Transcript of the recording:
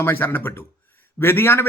ശരണപ്പെട്ടു. വ്യതിയാന.